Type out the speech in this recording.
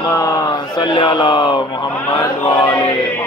सल्ली अला मुहम्मद वाले।